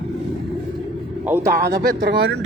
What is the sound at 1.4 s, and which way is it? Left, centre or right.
Speech, right.